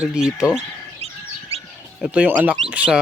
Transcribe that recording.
Dito. Ito yung anak sa